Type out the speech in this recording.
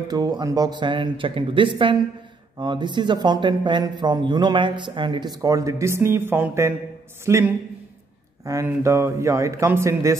To unbox and check into this pen. This is a fountain pen from Unomax and it is called the Disney Fountain Slim, and yeah, it comes in this